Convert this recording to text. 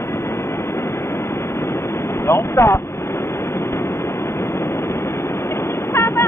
Don't stop.